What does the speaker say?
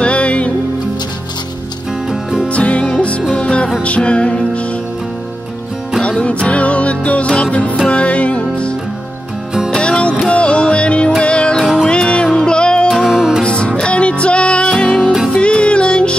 And things will never change, not until it goes up in flames. And I'll go anywhere the wind blows, anytime the feeling.